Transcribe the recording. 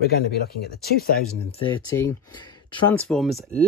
We're going to be looking at the 2013 Transformers